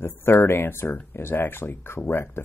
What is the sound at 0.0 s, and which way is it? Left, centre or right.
Speech, left.